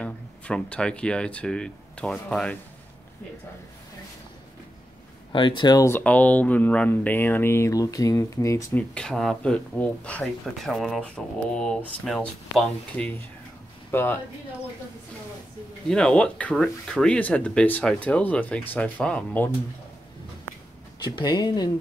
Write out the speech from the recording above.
From Tokyo to Taipei. Yeah, Taipei. Hotel's old and run downy looking, needs new carpet, wallpaper coming off the wall, smells funky. But you know what doesn't smell like cigarettes? You know what? Korea's had the best hotels, I think, so far. Modern Japan and